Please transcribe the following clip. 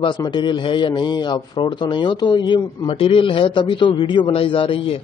पास material है या नहीं, आप फ्रॉड तो नहीं हो। तो ये मटेरियल है तभी तो वीडियो बनाई जा रही है।